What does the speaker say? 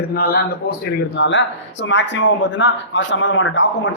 இருக்கிறதுனால, அந்த போஸ்ட் இருக்கிறதுனால, ஸோ மேக்ஸிமம் பார்த்தீங்கன்னா அது சம்மந்தமான டாக்குமெண்ட்ஸ்.